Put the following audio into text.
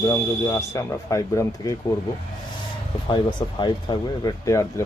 গ্রাম যদি আসছে আমরা 5 গ্রাম থেকেই করব। তো 5 আছে 5 থাকবে। এবার টেয়ার দিলে।